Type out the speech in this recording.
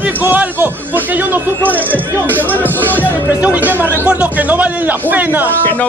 Digo algo, porque yo no sufro depresión. Te vuelves una olla de presión y quemas recuerdos que no valen la pena. Que no.